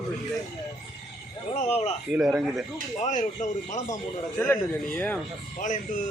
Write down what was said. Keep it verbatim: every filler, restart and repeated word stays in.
கீழே இறங்குது. பாளைய ரோட்டில் ஒரு மலம்பாம்பு ஒன்று. பாளையம் டு.